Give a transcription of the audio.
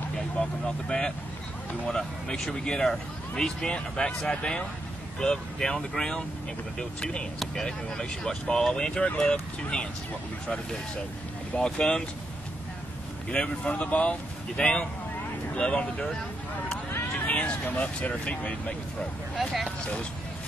Okay, ball coming off the bat. We want to make sure we get our knees bent, our backside down, glove down on the ground, and we're going to do it with two hands, okay? We want to make sure we watch the ball all the way into our glove. Two hands is what we're going to try to do. So when the ball comes, get over in front of the ball, get down, glove on the dirt, two hands, come up, set our feet ready to make the throw. Okay. So let's